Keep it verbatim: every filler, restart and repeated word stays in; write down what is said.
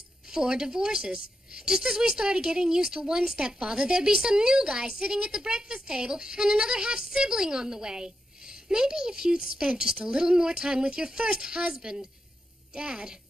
Four divorces. Just as we started getting used to one stepfather, there'd be some new guy sitting at the breakfast table and another half-sibling on the way. Maybe if you'd spent just a little more time with your first husband, Dad,